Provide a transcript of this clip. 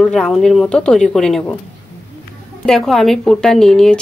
রাউন্ডের মতো তৈরি করে নেব। দেখো আমি পুরটা নিয়ে নিয়েছি।